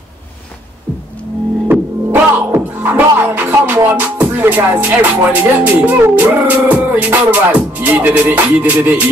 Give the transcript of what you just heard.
Bow, bow, come on, free the guys, everyone, you get me? You know the vibes. You did it, you did it.